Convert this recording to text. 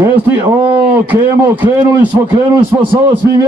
O, Kemo, krenuli smo sa osmim.